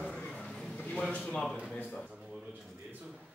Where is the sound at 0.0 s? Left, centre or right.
Centre.